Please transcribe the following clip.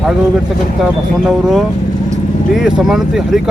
ಆಗಿ ಹೋಗಿರ್ತಕ್ಕಂಥ ಬಸವಣ್ಣವರು ಇಡೀ ಸಮಾನತೆ.